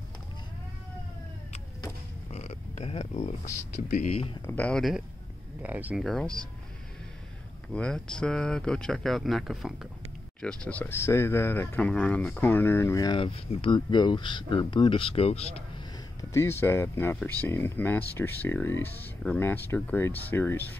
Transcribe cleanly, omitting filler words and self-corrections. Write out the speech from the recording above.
But that looks to be about it, guys and girls. Let's go check out NECA Funko. Just as I say that, I come around the corner and we have Brute Ghost, or Brutus Ghost. But these I have never seen. Master Series, or Master Grade Series.